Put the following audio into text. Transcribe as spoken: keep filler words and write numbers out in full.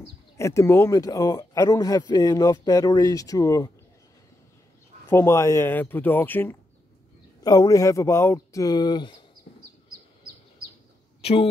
At the moment, uh, I don't have enough batteries to uh, for my uh, production. I only have about uh, two.